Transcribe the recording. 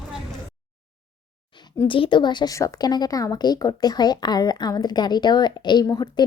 যেহেতু বাসার সব কেনাকাটা আমাকেই করতে হয়, আর আমাদের গাড়িটাও এই মুহূর্তে।